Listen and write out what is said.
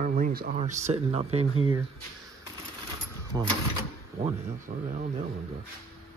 Our links are sitting up in here. Well, one is. Where the hell did the other one go?